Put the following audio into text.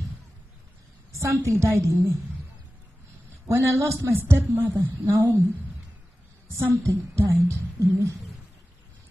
Something died in me. When I lost my stepmother, Naomi, something died in me.